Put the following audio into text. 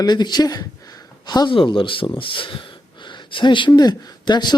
İlerledikçe haz alırsınız. Sen şimdi ders.